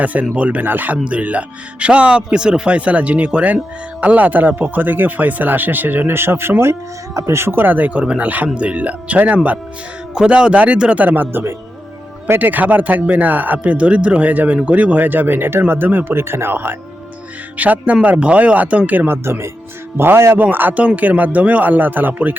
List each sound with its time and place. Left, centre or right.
0.0 s speech: right
17.6 s speech: right